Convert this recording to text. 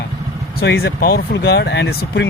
So is a powerful God and supreme.